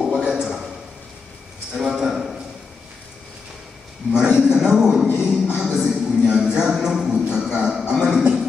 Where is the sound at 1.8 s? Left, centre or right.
Centre.